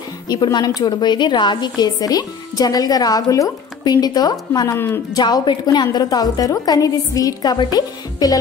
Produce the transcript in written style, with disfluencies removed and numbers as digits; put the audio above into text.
ఇప్పుడు మనం చూడబోయేది రాగి కేసరి. జనరల్గా రాగులు పిండితో మనం జావ పెట్టుకుని అందరూ తాగుతారు, కానీ ఇది స్వీట్ కాబట్టి పిల్లలు.